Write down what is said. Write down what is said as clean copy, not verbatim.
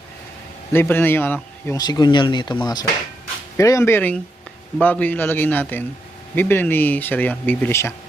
Libre na yung ano, yung sigunyal nito mga sir. Pero yung bearing, bago yung ilalagay natin, bibili ni sir yun, bibili siya.